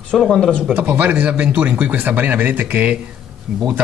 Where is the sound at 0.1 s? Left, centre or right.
Centre.